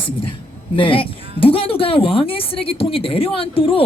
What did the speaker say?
네. 네. 누가 누가 왕의 쓰레기통이 내려앉도록.